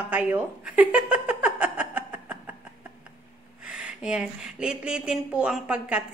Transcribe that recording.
Kayo? Ayan. Liit-liitin po ang pagkat.